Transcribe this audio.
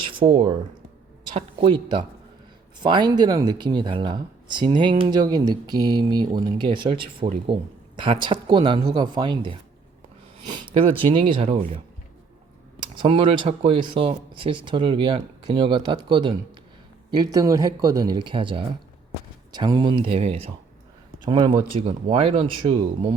For 찾고 있다. Find랑 느낌이 달라. 진행적인 느낌이 오는 게 search for이고 다 찾고 난 후가 find야. 그래서 진행이 잘 어울려. 선물을 찾고 있어, sister를 위한. 그녀가 땄거든. 1등을 했거든. 이렇게 하자. 작문 대회에서. 정말 멋지군. Why don't you? 뭐.